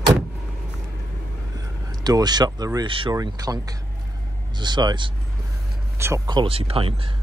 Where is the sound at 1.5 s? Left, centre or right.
Centre.